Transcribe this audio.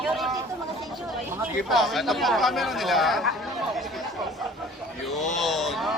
Sige po, ito po ang camera nila. Yun.